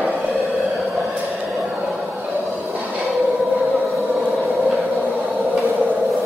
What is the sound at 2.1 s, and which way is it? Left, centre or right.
Music, right.